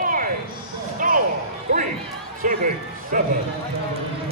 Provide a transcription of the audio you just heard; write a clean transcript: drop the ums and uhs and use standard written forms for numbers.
5, 3, serving 7.